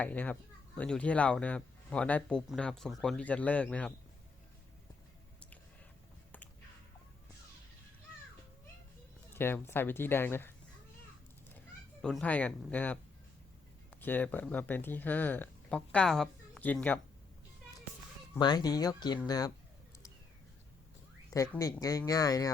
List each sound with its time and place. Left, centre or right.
0.0 s speech: centre
9.3 s speech: centre
12.0 s speech: centre
18.3 s speech: centre
21.3 s speech: centre